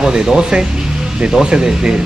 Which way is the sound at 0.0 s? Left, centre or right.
Centre.